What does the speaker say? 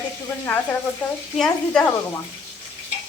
একটুখানি নাড়াচাড়া করতে হবে, পেঁয়াজ দিতে হবে গোমা।